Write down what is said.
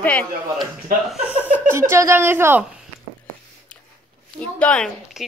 주차장에서 있던.